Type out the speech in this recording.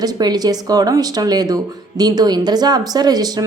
పెళ్లి చేసుకోవడం ఇష్టం లేదు. దీంతో ఇంద్రజ, అబ్సర్ రిజిస్టర్.